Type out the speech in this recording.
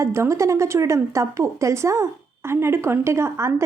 దొంగతనంగా చూడడం తప్పు తెలుసా అన్నాడు కొంటెగా. అంత.